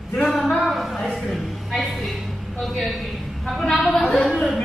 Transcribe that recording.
Jigarthanda ice cream. Ice cream. Okay okay. அப்போ நாம வந்து